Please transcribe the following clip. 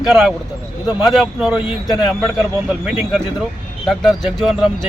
ಆಗ್ಬಿಡ್ತದೆ. ಇದು ಮಾದೇವಪ್ಪನವರು ಈಗ ತಾನೇ ಅಂಬೇಡ್ಕರ್ ಭವನದಲ್ಲಿ ಮೀಟಿಂಗ್ ಕರೆದಿದ್ರು. ಡಾಕ್ಟರ್ ಜಗಜೀವನ್ ರಾಮ್.